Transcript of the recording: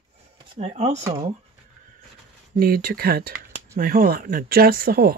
I also need to cut my hole out. Now just the hole.